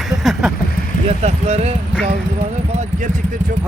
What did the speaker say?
Yatakları, şanzımanı falan gerçekten çok.